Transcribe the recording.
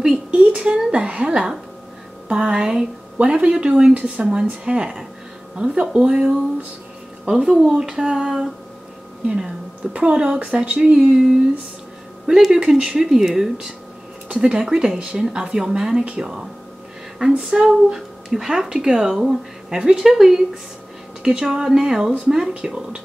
Be eaten the hell up by whatever you're doing to someone's hair. All of the oils, all of the water, you know, the products that you use really do contribute to the degradation of your manicure. And so you have to go every 2 weeks to get your nails manicured.